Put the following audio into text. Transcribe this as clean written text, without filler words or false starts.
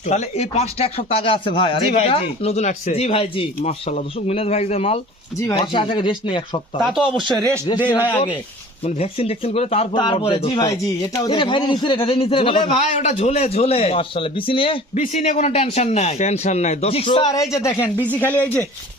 তাহলে এই পাঁচটা এক সপ্তাহ আগে আছে ভাই, আর এই দুটা জি ভাই, জি। নতুন আসছে। জি ভাই, জি। মাশাআল্লাহ দর্শক, মিনাজ ভাই একদম মাল। জি ভাই, বাসায় আসাকে রেস্ট নেই এক সপ্তাহ। তা তো অবশ্যই রেস্ট দে ভাই আগে, মানে ভ্যাকসিন ট্যাকসিন করে তারপরে। তারপরে। জি ভাই, জি। এটাও দেখেন। ভাই, নিচের এটা, নিচের এটা। ঝোলে ভাই, ওটা ঝোলে ঝোলে। মাশাআল্লাহ, বিসি নিয়ে বিসি নিয়ে কোনো টেনশন নাই। টেনশন নাই দর্শক। জিক্সার এই যে দেখেন, বিসি খালি এই যে।